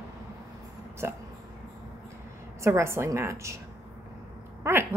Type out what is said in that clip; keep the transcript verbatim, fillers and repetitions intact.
So, it's a wrestling match. All right.